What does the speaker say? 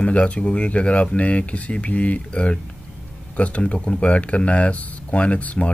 समझ आ चुकी होगी कि अगर आपने किसी भी कस्टम टोकन को ऐड करना है CoinEx smart.